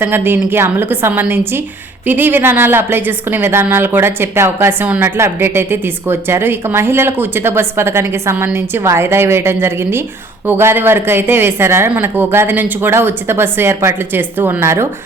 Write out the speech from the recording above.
దీనికి అమలుకు సంబంధించి విధి విధానాలు అప్లై చేసుకునే విధానాలు కూడా చెప్పే అవకాశం ఉన్నట్లు అప్డేట్ అయితే తీసుకువచ్చారు. ఇక మహిళలకు ఉచిత బస్సు పథకానికి సంబంధించి వాయిదా వేయడం జరిగింది. ఉగాది వరకు అయితే వేశారు. మనకు ఉగాది నుంచి కూడా ఉచిత బస్సు ఏర్పాట్లు చేస్తూ ఉన్నారు.